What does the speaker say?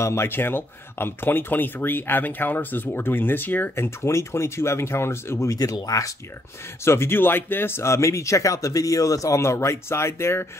My channel. 2023 Advent calendars is what we're doing this year, and 2022 Advent calendars is what we did last year. So if you do like this, maybe check out the video that's on the right side there.